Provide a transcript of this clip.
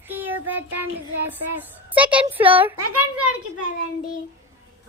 పెట్టండి dresses. Second floor. Second floor కి పదండి.